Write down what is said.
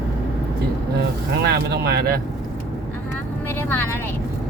ที่ข้างหน้าไม่ต้องมาเด้อ อ่ะฮะไม่ได้มาแล้วแหละ